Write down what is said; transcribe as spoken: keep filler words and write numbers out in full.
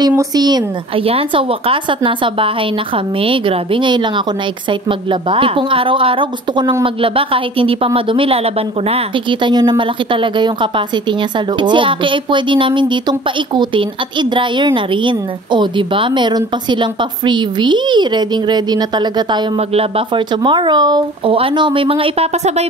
Limousine. Ayan, sa wakas at nasa bahay na kami. Grabe, ngayon lang ako na-excite maglaba. Tipong araw-araw gusto ko nang maglaba kahit hindi pa madumi, lalaban ko na. Kikita nyo na malaki talaga yung capacity niya sa loob. Si Aki ay pwede namin ditong paikutin at i-dryer na rin. O, di ba? Meron pa silang pa freebie. Ready ready na talaga tayo maglaba for tomorrow. O ano, may mga ipapasabay.